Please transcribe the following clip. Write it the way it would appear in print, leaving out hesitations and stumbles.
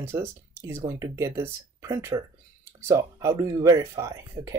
Is going to get this printer. So how do you verify? Okay.